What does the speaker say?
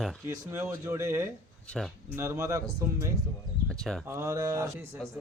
इसमें वो जोड़े हैं। अच्छा। नर्मदा कुटुंब में। अच्छा। और।